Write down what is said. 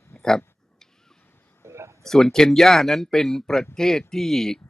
นะครับ ส่วนเคนยานั้นเป็นประเทศที่